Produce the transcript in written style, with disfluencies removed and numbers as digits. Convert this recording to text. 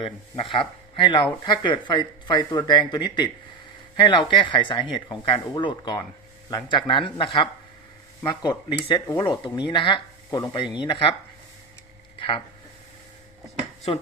นนะครับ ให้เราถ้าเกิดไฟตัวแดงตัวนี้ติด ให้เราแก้ไขสาเหตุของการ overload ก่อน หลังจากนั้นนะครับ มากด reset overload ตรงนี้นะฮะ กดลงไปอย่างนี้นะครับ ครับ ส่วน